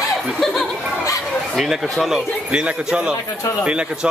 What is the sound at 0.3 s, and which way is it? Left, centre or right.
Speech, centre.